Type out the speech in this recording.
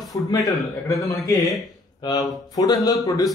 Food material ఎక్కడైతే మనకి photosynthesis produce.